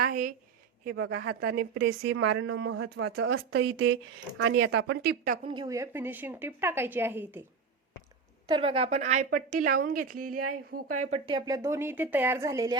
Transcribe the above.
आहे. हे बघा, हाताने प्रेस हे मारणं महत्त्वाचं असतं इथे. आणि आता आपण टिप टाकून घेऊया, फिनिशिंग टिप टाकायची आहे इथे. तर बघा, आपण आयपट्टी लावून घेतलेली आहे. हुक आयपट्टी आपल्या दोन्ही इथे तयार झालेली.